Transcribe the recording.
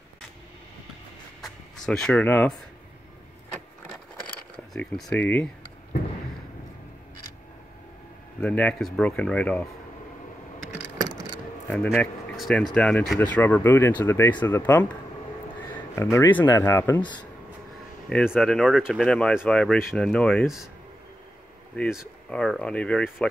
So sure enough, as you can see, the neck is broken right off. And the neck extends down into this rubber boot, into the base of the pump. And the reason that happens is that in order to minimize vibration and noise, these are on a very flexible